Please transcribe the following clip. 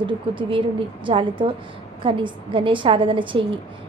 కృతివీరుని జాలితో గణేశారాధన చెయ్యి.